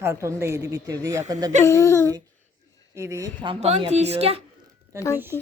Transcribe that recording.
Kartonu da yedi bitirdi. Yakında bir yiyecek. Evet, ham ham yapıyor. Tontiş gel. Tontiş.